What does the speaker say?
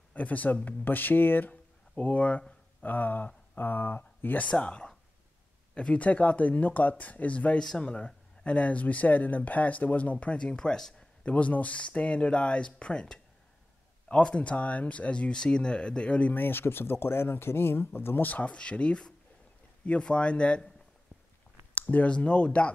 If it's a Bashir or Yasar. If you take out the nuqat, it's very similar. And as we said in the past, there was no printing press. There was no standardized print. Oftentimes, as you see in the early manuscripts of the Quran al-Kareem, of the Mushaf Sharif, you'll find that there is no dot.